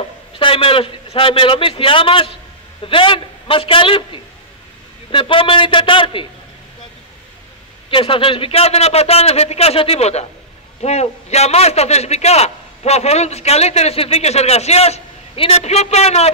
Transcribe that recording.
Στα ημερομίσθιά μας δεν μας καλύπτει. Την επόμενη Τετάρτη. Και στα θεσμικά δεν απαντάνε θετικά σε τίποτα. Που για μας τα θεσμικά που αφορούν τις καλύτερες συνθήκες εργασίας είναι πιο πάνω.